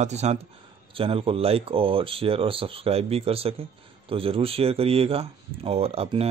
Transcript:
साथ ही साथ चैनल को लाइक और शेयर और सब्सक्राइब भी कर सके तो ज़रूर शेयर करिएगा और अपने।